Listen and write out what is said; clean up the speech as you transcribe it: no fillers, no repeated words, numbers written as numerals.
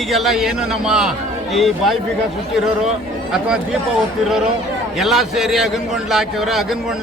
ಈಗೆಲ್ಲ ಏನು ನಮ್ಮ ಈ ಬಾಯಿ ಬೀಗ ಸುತ್ತಿರೋರು ಅಥವಾ ದೀಪ ಹೊತ್ತಿರೋರು ಎಲ್ಲ ಸೇರಿ ಅಗನ್ಗೊಂಡ್ಲ ಹಾಕಿವ್ರೆ. ಅಗನ್ಗೊಂಡ್ಲ.